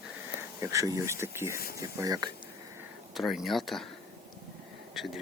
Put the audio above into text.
Якщо є ось такі, типу як тройнята чи.